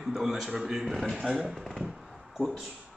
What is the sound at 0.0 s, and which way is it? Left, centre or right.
A man's voice, centre.